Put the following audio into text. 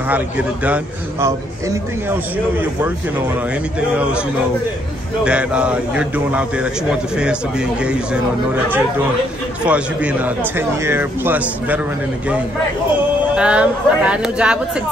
How to get it done. Anything else you know you're working on, or anything else you know that you're doing out there that you want the fans to be engaged in or know that you're doing as far as you being a 10-year plus veteran in the game? I got a new job with.